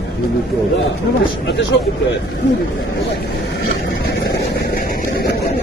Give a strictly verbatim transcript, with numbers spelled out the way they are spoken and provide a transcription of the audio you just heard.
А ти що купляєш?